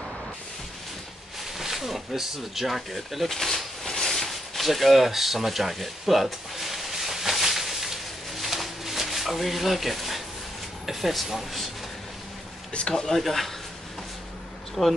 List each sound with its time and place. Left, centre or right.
1.6 s a sound: centre
10.9 s speech: centre
12.7 s speech: centre
13.0 s speech: centre
14.8 s speech: centre